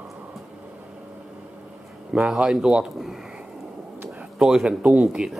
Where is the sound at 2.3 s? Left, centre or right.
Centre.